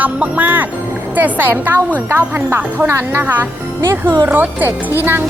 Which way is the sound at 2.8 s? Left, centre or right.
Right.